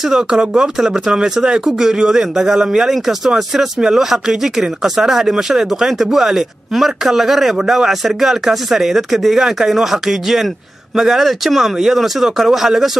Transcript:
Sidoo kale goobta la bartilmaameedsada ay ku geeriyoodeen dagaalamayaal, inkastoo aan si rasmiya loo xaqiijin karin khasaaraha dhimashada ee duqaynta Bu'aale marka laga reebo dhaawaca sargaalkaasi sare ee dadka deegaanka ay noo xaqiijiyeen. Magaalada Jamaame iyaduna sidoo kale waxaa laga soo.